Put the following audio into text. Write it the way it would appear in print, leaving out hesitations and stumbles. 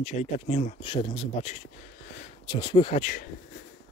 I tak nie ma. Przyszedłem zobaczyć, co słychać.